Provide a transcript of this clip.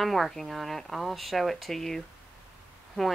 I'm working on it. I'll show it to you when.